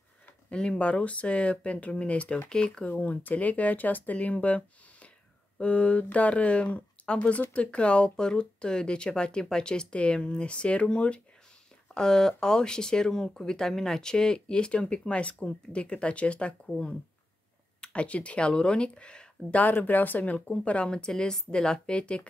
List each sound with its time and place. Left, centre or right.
0.5 s speech: centre
2.8 s speech: left